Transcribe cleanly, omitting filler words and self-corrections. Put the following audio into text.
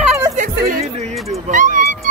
Have a sexy lips. You do, but like.